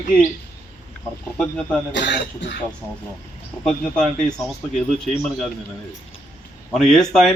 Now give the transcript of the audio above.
మన కృతజ్ఞత అనేది కూడా మనం చూపించాల్సిన అవసరం ఉంది. కృతజ్ఞత అంటే ఈ సంస్థకి ఏదో చేయమని కాదు నేను అనేది. మనం ఏ స్థాయి.